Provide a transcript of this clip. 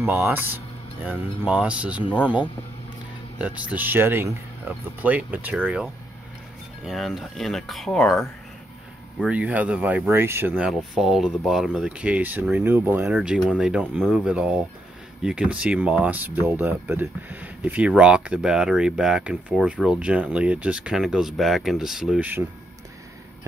Moss, and moss is normal. That's the shedding of the plate material. And in a car where you have the vibration, that'll fall to the bottom of the case. In renewable energy, when they don't move at all, you can see moss build up. But if you rock the battery back and forth real gently, it just kind of goes back into solution.